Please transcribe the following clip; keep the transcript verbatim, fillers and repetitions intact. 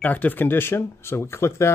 Active condition. So we click that.